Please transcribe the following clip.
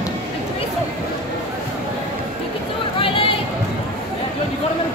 You can do it, Riley. You got him in.